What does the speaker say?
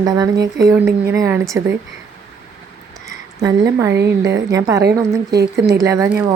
അതാണ് ഞാൻ കൈ കൊണ്ട് ഇങ്ങനെ കാണിച്ചത്. നല്ല മഴയുണ്ട്. ഞാൻ പറയണൊന്നും കേൾക്കുന്നില്ല, അതാണ് ഞാൻ.